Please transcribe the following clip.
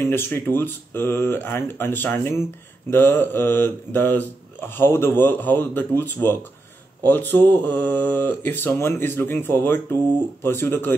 Industry tools and understanding how the tools work. Also, if someone is looking forward to pursue the